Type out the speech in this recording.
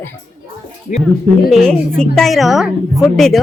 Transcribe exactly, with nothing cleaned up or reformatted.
ಇಲ್ಲಿ ಸಿಗ್ತಾ ಇರೋ ಫುಡ್ ಇದು.